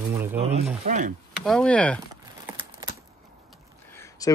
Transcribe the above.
I want to go in there. Crown. Oh yeah. So.